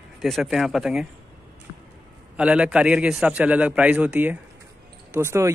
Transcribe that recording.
देख सकते हैं आप पतंगें अलग अलग कारीगर के हिसाब से अलग अलग प्राइस होती है। दोस्तों।